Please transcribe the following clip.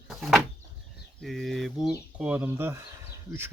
Şimdi bu kovanımda 3